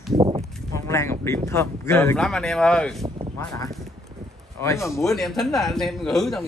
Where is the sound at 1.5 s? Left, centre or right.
Centre.